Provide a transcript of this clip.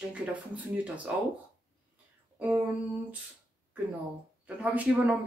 Ich denke, da funktioniert das auch. Und genau, dann habe ich lieber noch ein